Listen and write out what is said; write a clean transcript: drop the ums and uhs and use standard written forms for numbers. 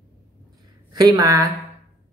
Khi mà